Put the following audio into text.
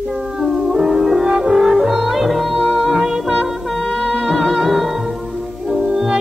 นั่งเรือน้อยลอยพัดพา